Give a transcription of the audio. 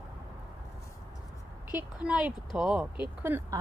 키 큰 아이부터 키 큰